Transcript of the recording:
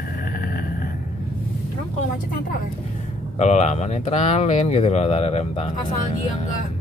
Emang kalau macet netral ya? Kalau lama netralin gitu loh, tarik rem tangan. Asal dia nggak.